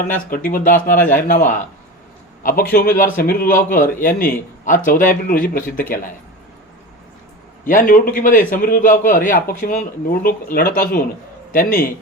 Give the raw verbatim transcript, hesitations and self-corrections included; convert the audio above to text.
करण्यास कटिबद्ध असणारा जाहीरनामा अपक्ष उमेदवार समीर दुधगावकर यांनी आज चौदा एप्रिल रोजी प्रसिद्ध केला आहे. या निवडणुकीमध्ये समीर दुधगावकर हे अपक्ष म्हणून निवडणूक लढत असून त्यांनी.